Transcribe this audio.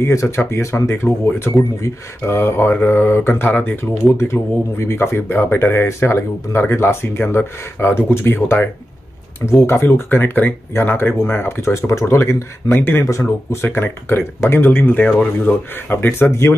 इससे अच्छा PS1 देख लो, वो it's a good movie. और कंथारा देख लो, वो देख लो, वो मूवी भी काफ़ी बेटर है इससे। हालांकि कंथारा के लास्ट सीन के अंदर जो कुछ भी होता है वो काफ़ी लोग कनेक्ट करें या ना करें, वो मैं आपकी चॉइस के ऊपर छोड़ता हूँ, लेकिन 99% लोग उससे कनेक्ट करें। बाकी हम जल्दी मिलते हैं और रिव्यूज और अपडेट्स साथ। ये।